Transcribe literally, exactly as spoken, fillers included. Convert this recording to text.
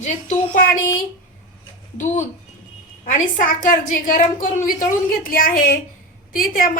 जे तूप आणि दूध आणि साखर जे गरम करून वितळून घेतली आहे ती त्या.